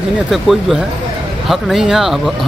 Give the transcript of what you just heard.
जीने से कोई जो है हक नहीं है। अब।